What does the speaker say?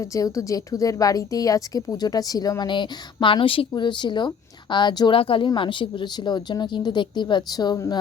যেহেতু জেঠুদের বাড়িতেই আজকে পুজোটা ছিল, মানে মানসিক পুজো ছিল, জোড়াকালীন মানসিক পুজো ছিল, ওর জন্য কিন্তু দেখতেই পাচ্ছ।